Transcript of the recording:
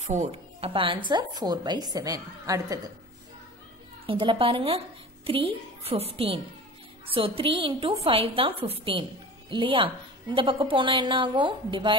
4. அப்போ ஆன்சர் 4/7. அடுத்தது இதில் பாருங்க, 3 15. ஸோ 3 into 5 தான் 15 இல்லையா? இந்த பக்கம் போனால் என்ன ஆகும்?